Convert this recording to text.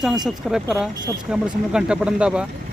Channel subscribe करा, subscribe समोर घंटा बटन दाबा.